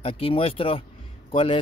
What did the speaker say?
Aquí muestro cuál es.